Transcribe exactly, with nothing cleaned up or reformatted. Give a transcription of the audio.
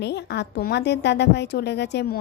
আর তোমাদের দাদাভাই চলে গেছে।